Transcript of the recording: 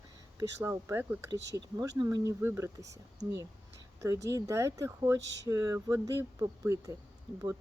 Пішла у пекло, кричить: "Можна мені вибратися?" "Ні". "Тоді дайте хоч води попити, бо